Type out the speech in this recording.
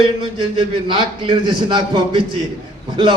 నుంచి అని చెప్పి నాకు క్లియర్ చేసి నాకు పంపించి మళ్ళా.